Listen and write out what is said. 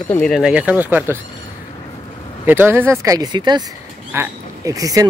Miren, allá están los cuartos. En todas esas callecitas existen.